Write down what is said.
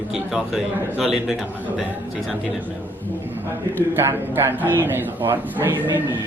กิก็เคยก็เล่นด้วยกันมาตั้งแต่ซีซั่นที่แล้วแล้ว การที่ใน squad ไม่มี